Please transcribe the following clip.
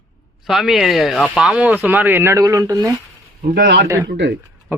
స్వామి, ఆ పాము సుమారు ఎన్ని అడుగులు ఉంటుంది? ఉంటుంది, 6 ఫీట్లు ఉంటుంది.